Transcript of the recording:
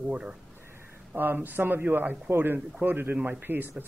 Order. Some of you I quoted in my piece, but